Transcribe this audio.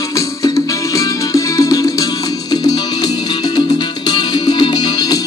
(no speech)